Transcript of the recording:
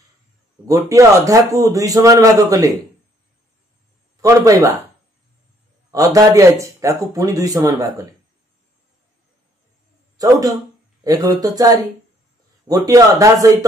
ଗୋଟିଏ ଅଧାକୁ ଦୁଇ ସମାନ ଭାଗ କଲେ କଣ ପାଇବା? ଅଧା ଦିଆଯାଇଛି, ତାକୁ ପୁଣି ଦୁଇ ସମାନ ଭାଗ କଲେ ଚଉଠ, 1 ବିଭକ୍ତ 4। ଗୋଟିଏ ଅଧା ସହିତ।